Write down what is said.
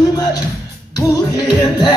Too much booty in that.